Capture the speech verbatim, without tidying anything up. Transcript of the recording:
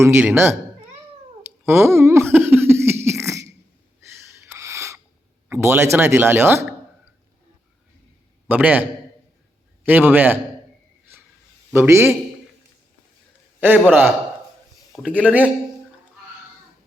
गेली ना. हं. बोलायचं नाही तिला आले. हा बबड्या, ए बब्या, बबडी, ए पोरा, कुठे गेलं रे?